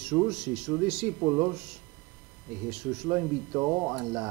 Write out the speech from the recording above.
Jesús y sus discípulos, y Jesús lo invitó a la